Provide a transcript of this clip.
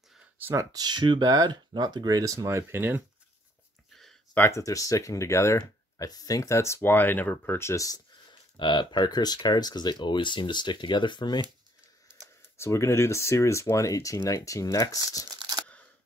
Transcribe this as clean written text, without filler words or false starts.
It's not too bad. Not the greatest in my opinion. The fact that they're sticking together, I think that's why I never purchased Parkhurst cards, because they always seem to stick together for me. So we're going to do the Series 1 18-19 next.